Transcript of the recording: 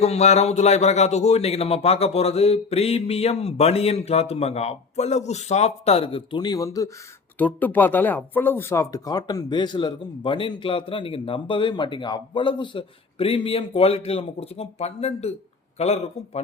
வரமத்துல்லாஹி பரகாத்துஹு. இன்னைக்கு நம்ம பார்க்க போகிறது பிரீமியம் பனியன் கிளாத்தும்பாங்க. அவ்வளவு சாஃப்டாக இருக்குது துணி வந்து தொட்டு பார்த்தாலே அவ்வளவு சாஃப்ட், காட்டன் பேஸில் இருக்கும். பனியன் கிளாத்னா நீங்கள் நம்பவே மாட்டீங்க. அவ்வளவு பிரீமியம் குவாலிட்டியில் நம்ம கொடுத்துருக்கோம். 12 கலர் இருக்கும்.